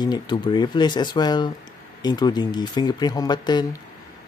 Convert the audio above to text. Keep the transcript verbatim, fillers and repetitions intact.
Need to be replaced as well, including the fingerprint home button.